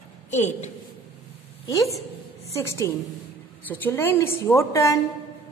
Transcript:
8 is 16. So children, it's your turn.